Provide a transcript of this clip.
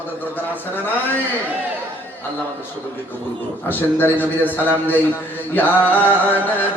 দরকার আছে না নাই? আল্লাহ আমাদের সকলকে কবুল করুন। আসেন দাঁড়িয়ে নবীর সালাম দেই। ইয়া।